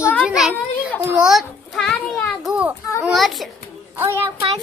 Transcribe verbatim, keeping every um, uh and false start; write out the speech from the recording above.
Vídeo, né? Um outro. Para, Iago. Um outro. Oh, Iago, para.